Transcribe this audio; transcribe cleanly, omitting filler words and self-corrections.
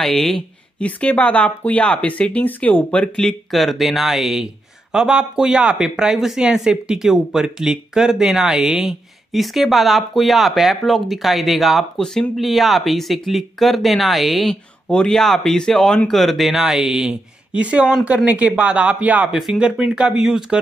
है। इसके बाद आपको यहाँ पे सेटिंग्स के ऊपर क्लिक कर देना है। अब आपको यहाँ पे privacy and safety के ऊपर क्लिक कर देना है। इसके बाद आपको यहाँ पे ऐप लॉक दिखाई देगा, आपको सिंपली यहाँ पे इसे क्लिक कर देना है और यहाँ पे इसे ऑन कर देना है। इसे ऑन करने के बाद आप यहाँ पे फिंगरप्रिंट का भी यूज कर